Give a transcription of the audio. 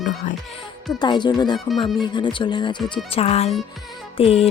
হয়। তো তাই জন্য দেখো মামি এখানে চলে গেছে হচ্ছে চাল, তেল।